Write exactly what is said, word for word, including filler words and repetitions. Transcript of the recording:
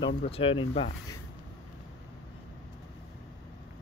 On returning back.